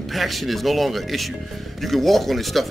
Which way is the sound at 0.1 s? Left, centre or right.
Centre.